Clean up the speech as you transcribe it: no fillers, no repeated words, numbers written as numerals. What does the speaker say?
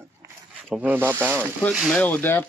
Something about balance. Put male adapter.